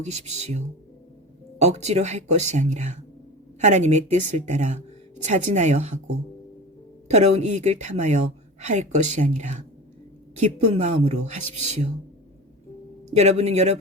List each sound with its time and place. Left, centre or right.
0.0 s a woman's voice: right
7.1 s a woman's voice: right
13.1 s a woman's voice: right